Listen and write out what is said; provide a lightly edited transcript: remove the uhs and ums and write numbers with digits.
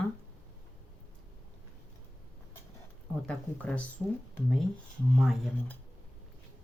Отаку красу ми маємо.